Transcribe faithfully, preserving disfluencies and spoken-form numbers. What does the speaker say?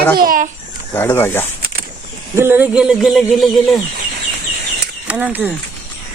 গাড়ি জায়গা। গেলে রে গেলে গেলে গেলে গেলে। এনান্তে।